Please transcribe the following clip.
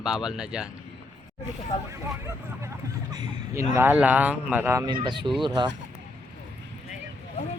Bawal na dyan. Yun nga lang, maraming basura.